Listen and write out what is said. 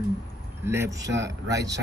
Left side, right side.